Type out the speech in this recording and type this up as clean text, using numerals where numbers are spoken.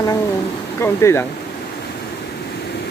Ng kaunti lang.